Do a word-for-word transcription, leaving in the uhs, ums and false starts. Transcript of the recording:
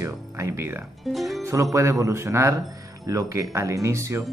Hay vida. Solo puede evolucionar lo que al inicio